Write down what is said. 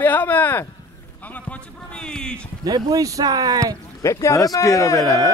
Běháme! Pavle, pojď si pro míč! Neboj se! Pěkně, hezky, Robine.